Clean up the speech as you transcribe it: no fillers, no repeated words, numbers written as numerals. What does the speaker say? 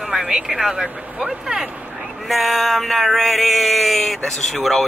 My makeup, and I was like, record that. No, I'm not ready. That's what she would always.